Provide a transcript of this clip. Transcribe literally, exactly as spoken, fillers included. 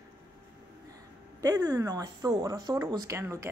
Better than I thought. I thought it was going to look